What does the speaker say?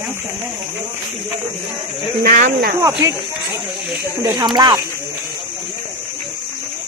น้ำน่ะ คั่วพริก เดี๋ยวทำลาบ